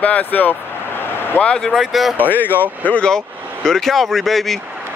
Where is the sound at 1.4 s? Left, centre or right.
Left.